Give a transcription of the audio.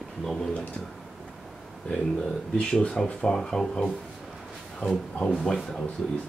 Normal light. And this shows how far, how wide the ulcer is.